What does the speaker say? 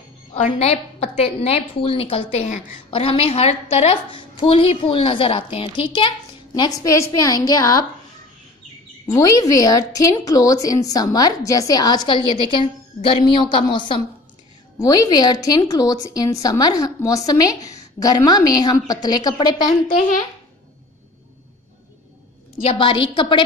और नए पत्ते, नए फूल निकलते हैं और हमें हर तरफ फूल ही फूल नजर आते हैं। ठीक है, नेक्स्ट पेज पे आएंगे आप। We wear thin clothes in summer, जैसे आजकल ये देखें गर्मियों का मौसम। We wear thin clothes in summer, मौसम गर्मा में हम पतले कपड़े पहनते हैं या बारीक कपड़े।